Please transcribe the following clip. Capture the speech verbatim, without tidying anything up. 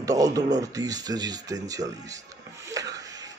Quant'altro l'artista esistenzialista.